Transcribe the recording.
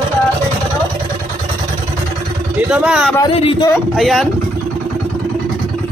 Sa ating ano? Dito mga buddy, dito. Ayan.